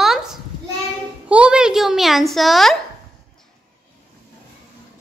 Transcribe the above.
Who will give me answer?